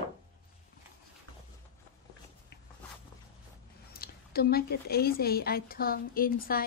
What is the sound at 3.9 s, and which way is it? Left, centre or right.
A woman's voice, left.